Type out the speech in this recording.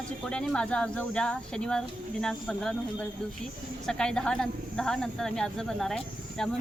चिकोडे आणि माझा अर्ज उद्या शनिवार दिनांक 15 नोव्हेंबर दिवशी सकाळी 10 नंतर आम्ही अर्ज भरणार आहे. त्यामुळे.